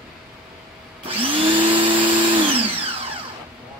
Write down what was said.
(no speech)